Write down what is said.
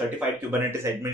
Certified Kubernetes